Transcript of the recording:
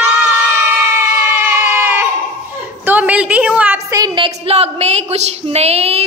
तो मिलती हूँ आपसे नेक्स्ट ब्लॉग में कुछ नए।